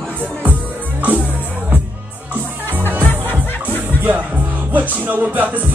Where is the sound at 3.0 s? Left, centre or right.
Left.